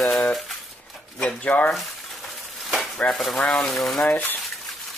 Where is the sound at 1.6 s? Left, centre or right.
Centre.